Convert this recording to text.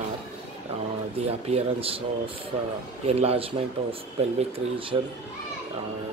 The appearance of enlargement of pelvic region.